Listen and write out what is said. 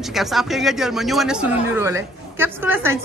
Ci Kebs, après nga jël ma ñu wane sunu niroole. Kebs, ku la sañ.